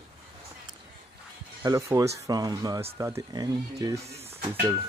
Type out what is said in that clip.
Hello folks, from start to end, this is a